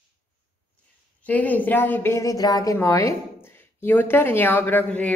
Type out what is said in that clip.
Živi i zdravi bili, dragi moji. Jutarnji obrok.